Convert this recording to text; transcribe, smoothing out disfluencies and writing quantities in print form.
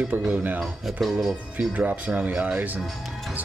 Super glue now. I put a little few drops around the eyes and.